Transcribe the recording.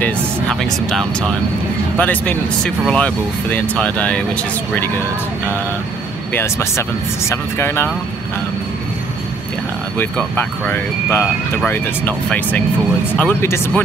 Is having some downtime, but it's been super reliable for the entire day, which is really good. Yeah, this is my seventh go now. Yeah, we've got back row, but the row that's not facing forwards. I wouldn't be disappointed.